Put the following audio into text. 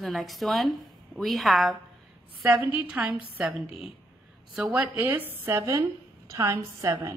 The next one, we have 70 times 70. So what is 7 times 7?